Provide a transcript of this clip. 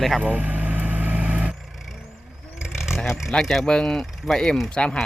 เลยครับผม นะครับหลังจากเบิง YM 35